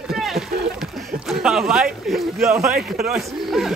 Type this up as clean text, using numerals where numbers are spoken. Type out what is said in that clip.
Давай, давай, короче.